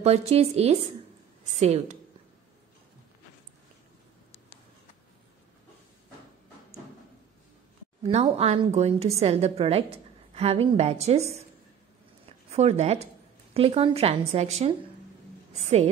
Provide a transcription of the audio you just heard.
Purchase is saved. Now I am going to sell the product having batches. For that, click on transaction, save.